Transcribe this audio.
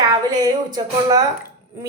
രാവിലെ ഉച്ചക്കുള്ള.